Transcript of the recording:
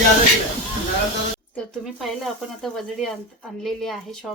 तर तुम्ही पाहिलं, आपण आता वजडी आणलेली आहे शॉप.